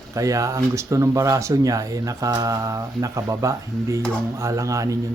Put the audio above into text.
Kaya ang gusto ng baraso niya ay nakababa, hindi yung alanganin yung